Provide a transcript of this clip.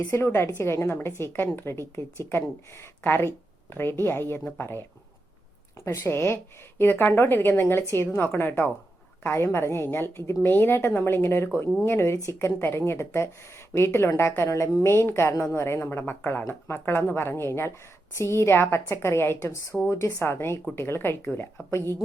വിസിലൂടെ അടിച്ച് കഴിഞ്ഞാൽ നമ്മുടെ ചിക്കൻ കറി റെഡിയായി എന്ന് പറയാം. പക്ഷേ ഇത് കണ്ടുകൊണ്ടിരിക്കുന്ന നിങ്ങൾ ചെയ്ത് നോക്കണം കേട്ടോ. കാര്യം പറഞ്ഞു കഴിഞ്ഞാൽ ഇത് മെയിനായിട്ട് നമ്മളിങ്ങനെ ഒരു ചിക്കൻ തിരഞ്ഞെടുത്ത് വീട്ടിലുണ്ടാക്കാനുള്ള മെയിൻ കാരണം എന്ന് പറയുന്നത് നമ്മുടെ മക്കളാണ്. മക്കളെന്ന് പറഞ്ഞു കഴിഞ്ഞാൽ ചീര, പച്ചക്കറി ഐറ്റംസ് ഒരു സാധനം ഈ കുട്ടികൾ കഴിക്കൂല. അപ്പോൾ.